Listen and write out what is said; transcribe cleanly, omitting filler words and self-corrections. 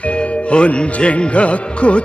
언젠가.